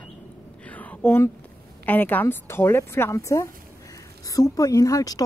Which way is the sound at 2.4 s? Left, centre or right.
Left.